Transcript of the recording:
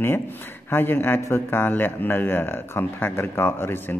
ហើយយើងអាចធ្វើការលាក់នៅ contact ឬក៏ recent។